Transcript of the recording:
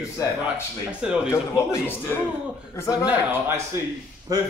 You said, actually, I said, oh, these are what these do. Was that right? Now I see perfectly.